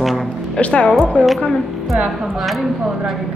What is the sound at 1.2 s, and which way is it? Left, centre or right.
Speech, left.